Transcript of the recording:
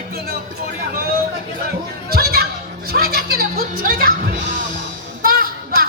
সরে যা, সরে যা, কেন ভূত, সরে যা। বাহ বাহ।